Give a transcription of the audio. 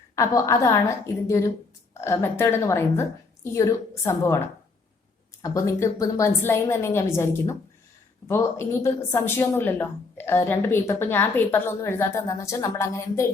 അപ്പോൾ അതാണ് ഇതിന്റെ ഒരു മെത്തേഡ് എന്ന് പറയുന്നത്, ഈ ഒരു സംഭവമാണ്. അപ്പോൾ നിങ്ങൾക്ക് ഇപ്പോൾ മനസ്സിലായി എന്ന് തന്നെ ഞാൻ വിചാരിക്കുന്നു. അപ്പോൾ ഇനിയിപ്പോൾ സംശയമൊന്നുമില്ലല്ലോ. രണ്ട് പേപ്പർ, ഇപ്പോൾ ഞാൻ പേപ്പറിലൊന്നും എഴുതാത്ത എന്താണെന്ന് വെച്ചാൽ നമ്മൾ അങ്ങനെ എന്ത്